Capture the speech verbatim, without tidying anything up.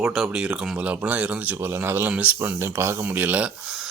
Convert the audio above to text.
போட்டால் அப்படி இருக்கும் போல், அப்படிலாம் இருந்துச்சு போல். நான் அதெல்லாம் மிஸ் பண்ணிட்டேன், பார்க்க முடியலை.